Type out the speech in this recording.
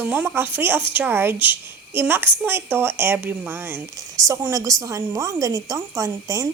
Mo maka free of charge, i-max mo ito every month. So kung nagustuhan mo ang ganitong content,